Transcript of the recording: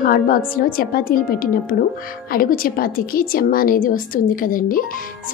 Hot బాక్స్లో చపాతీలు పెట్టినప్పుడు అడుగు చపాతీకి చెమ్మ అనేది వస్తుంది కదండి.